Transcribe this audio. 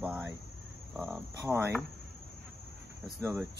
By pine. That's another